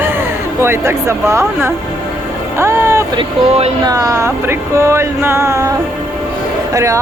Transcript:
Ой, так забавно. А, прикольно, прикольно.